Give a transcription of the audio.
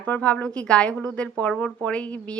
তারপর ভাবলাম কি গায়ে হলুদের পর্বর পরেই বিয়ে।